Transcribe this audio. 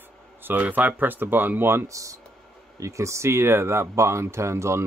So if I press the button once, you can see that that button turns on.